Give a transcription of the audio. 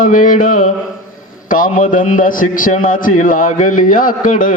वेड, कामधंदा शिक्षणाची लागली आकड.